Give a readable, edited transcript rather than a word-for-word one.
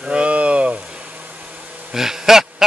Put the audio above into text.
Oh.